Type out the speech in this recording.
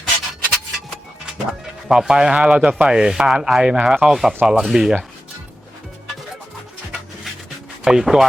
ต่อไปนะฮะเราจะใส่ตาลไอนะฮะเข้ากับซอสรักเบียร์ อีกตัว